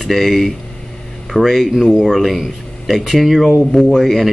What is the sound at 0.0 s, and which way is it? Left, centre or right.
Speech, centre.